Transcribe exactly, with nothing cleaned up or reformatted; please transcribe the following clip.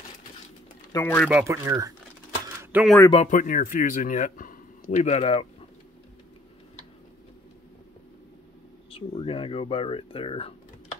Don't worry about putting your, don't worry about putting your fuse in yet. Leave that out. So we're gonna go by right there.